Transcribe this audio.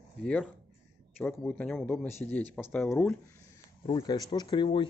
вверх. Человеку будет на нем удобно сидеть. Поставил руль. Руль, конечно, тоже кривой.